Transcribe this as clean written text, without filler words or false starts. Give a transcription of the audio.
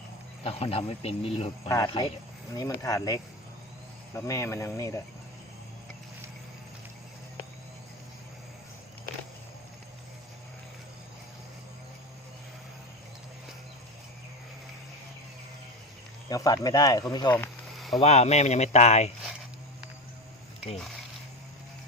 ถ้าคนทำไม่เป็นนี่หลุดหมด ถาดเล็ก ไข่อะ อันนี้มันถาดเล็ก แล้วแม่มันยังนี่ด้วย ยังฝัดไม่ได้คุณผู้ชม เพราะว่าแม่มันยังไม่ตาย นี่